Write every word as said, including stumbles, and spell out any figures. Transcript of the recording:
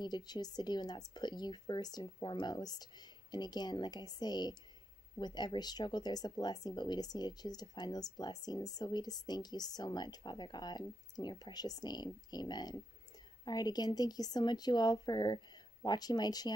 Need to choose to do, and that's put you first and foremost. And again, like I say, with every struggle there's a blessing, but we just need to choose to find those blessings. So we just thank you so much, Father God, in your precious name. Amen. All right, again, thank you so much, you all, for watching my channel.